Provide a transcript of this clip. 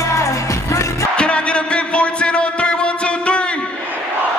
Can I get a big 14 on 3, 1, 2, 3?